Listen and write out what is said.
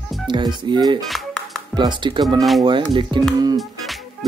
Guys ये plastic का बना हुआ है, लेकिन।